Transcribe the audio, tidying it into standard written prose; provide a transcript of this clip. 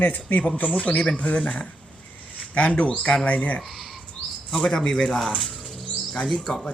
นี่ผมสมมุติตัวนี้เป็นพื้นนะฮะ การดูดการอะไรเนี่ย เขาก็จะมีเวลา การยึดเกาะก็